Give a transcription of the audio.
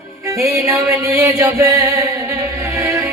এই নামে নিয়ে যাবে।